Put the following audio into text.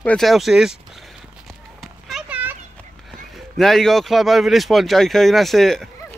Where else is? Hi, Dad. Now you got to climb over this one, Jakey, that's it.